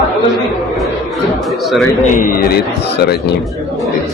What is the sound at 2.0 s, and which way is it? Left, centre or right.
A woman's voice, left.